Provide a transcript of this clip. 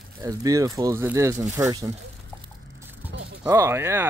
As beautiful as it is in person. Oh yeah.